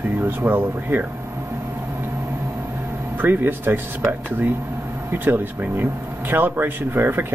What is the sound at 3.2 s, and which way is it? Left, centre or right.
Speech, right.